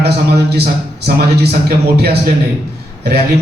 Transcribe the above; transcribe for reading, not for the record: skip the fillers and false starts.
समाजाची संख्या मोठी असल्याने रॅली.